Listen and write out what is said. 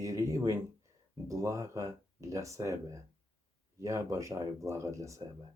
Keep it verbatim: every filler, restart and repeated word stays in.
Рівень блага для себе. Я бажаю блага для себе.